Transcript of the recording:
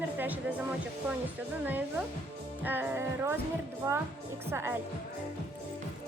Теж іде замочок повністю донизу. Розмір 2XL.